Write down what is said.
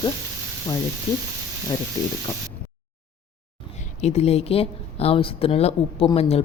വഴറ്റി വരട്ടിയെടുക്കാം. ഇതിലേക്ക് ആവശ്യത്തിനുള്ള ഉപ്പും മഞ്ഞൾ.